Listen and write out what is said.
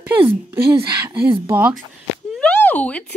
His box. No, it's